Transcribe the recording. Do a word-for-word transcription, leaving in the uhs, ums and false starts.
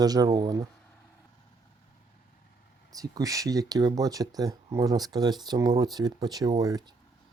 Зажирована. Ці кущі, які ви бачите, можна сказати, в цьому році відпочивають.